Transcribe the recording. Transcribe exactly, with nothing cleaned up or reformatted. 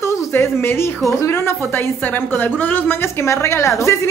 Todos ustedes me dijo que subiera una foto a Instagram con algunos de los mangas que me ha regalado. Ustedes tienen